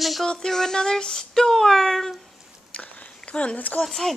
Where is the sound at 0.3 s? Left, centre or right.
Centre.